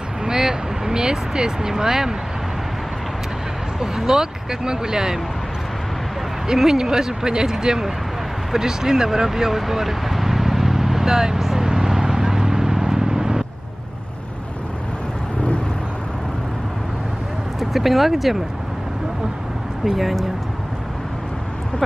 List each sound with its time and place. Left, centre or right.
0.2 s vehicle: right
1.3 s speech: right
3.8 s speech: centre
6.4 s speech: centre
11.5 s vehicle: centre
17.6 s speech: centre
19.8 s speech: centre